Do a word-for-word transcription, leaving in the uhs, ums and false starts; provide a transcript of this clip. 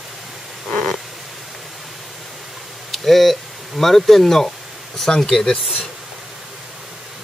えー、丸天の三景です。